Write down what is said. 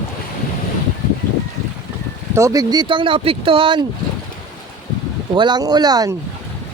Tubig dito ang naapektuhan. Walang ulan.